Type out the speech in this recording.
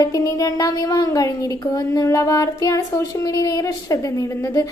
താരത്തിന്റെ രണ്ടാം വിവാഹം കഴിഞ്ഞിരിക്കുന്നു എന്നുള്ള വാർത്തയാണ് സോഷ്യൽ മീഡിയയിൽ ഏറെ ശ്രദ്ധ നേടുന്നത്.